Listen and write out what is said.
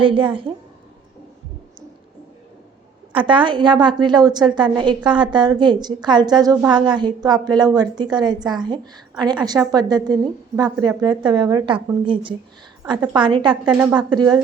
आलेले आहे. आता या भाकरीला उचलताना एका हातावर घ्यायची, खालचा जो भाग आहे तो आपल्याला वरती करायचा आहे आणि अशा पद्धतीने भाकरी आपल्याला तव्यावर टाकून घ्यायची. आता पाणी टाकताना भाकरीवर.